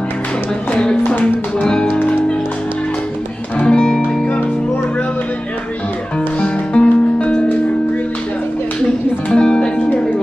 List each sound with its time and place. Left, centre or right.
1.0 s music: left
1.9 s music: left
3.5 s music: left
6.4 s music: left
9.3 s music: left